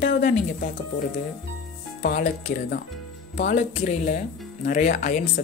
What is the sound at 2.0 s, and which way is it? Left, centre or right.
Speech, left.